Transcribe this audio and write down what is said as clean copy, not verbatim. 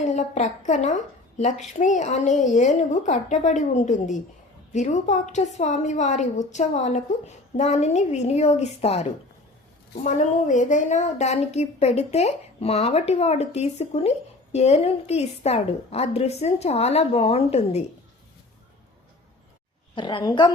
ప్రక్కన లక్ష్మి అనే ఏనుగు కట్టబడి ఉంటుంది. విరూపాక్ష స్వామి వారి ఉత్సవాలకు దానిని వినియోగిస్తారు. మనము ఏదైనా దానికి పెడితే మావటివాడు తీసుకుని ఏనుగుకి ఇస్తాడు. ఆ దృశ్యం చాలా బాగుంటుంది. రంగం.